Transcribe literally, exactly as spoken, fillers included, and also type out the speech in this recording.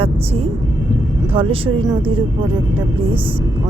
যাচ্ছি ধলেশ্বরী নদীর উপর একটা ব্রিজ।